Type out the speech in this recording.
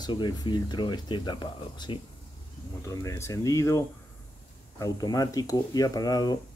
Que el filtro esté tapado, ¿sí? Un botón de encendido, automático y apagado.